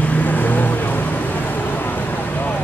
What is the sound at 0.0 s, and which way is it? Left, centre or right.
Vehicle, left.